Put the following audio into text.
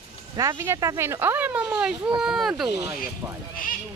Lavínia tá vendo? Olha a mamãe voando. Olha, pai.